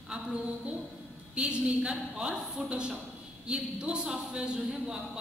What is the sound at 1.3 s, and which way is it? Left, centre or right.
A woman's voice, centre.